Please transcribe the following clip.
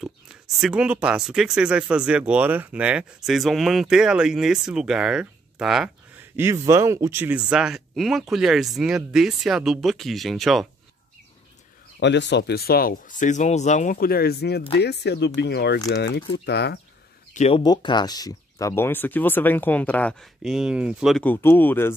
Segundo passo, o que que vocês vão fazer agora, né? Vocês vão manter ela aí nesse lugar, tá? E vão utilizar uma colherzinha desse adubo aqui, gente, ó. Olha só, pessoal, vocês vão usar uma colherzinha desse adubinho orgânico, tá? Que é o bokashi, tá bom? Isso aqui você vai encontrar em floriculturas,